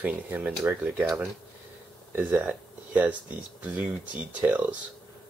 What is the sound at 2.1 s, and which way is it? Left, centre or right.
Speech, right.